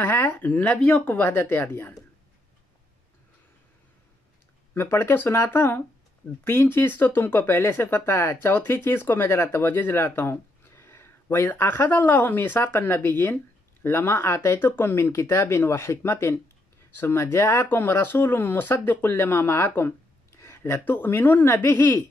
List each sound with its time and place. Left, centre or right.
0.0 s speech: left
4.7 s speech: left